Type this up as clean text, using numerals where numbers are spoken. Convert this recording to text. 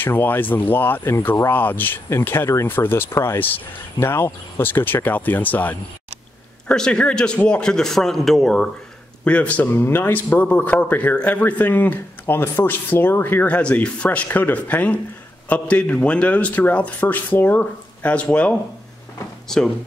Wise than lot and garage in Kettering for this price. Now, let's go check out the inside. All right, so here I just walked through the front door. We have some nice Berber carpet here. Everything on the first floor here has a fresh coat of paint, updated windows throughout the first floor as well. So